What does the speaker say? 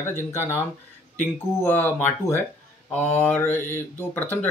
था, जिनका नाम टिंकू माटू है। और तो प्रथम।